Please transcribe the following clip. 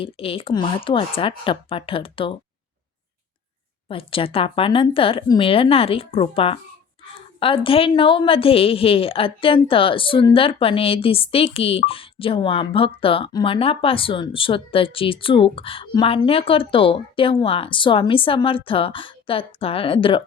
एक महत्त्वाचा टप्पा ठरतो. पश्चातापानंतर मिळणारी कृपा. अध्याय 9मध्ये हे अत्यंत सुंदरपणे दिसते की जेव्हा भक्त मनापासून स्वतःची चूक मान्य करतो, तेव्हा स्वामी समर्थ तत्काळ.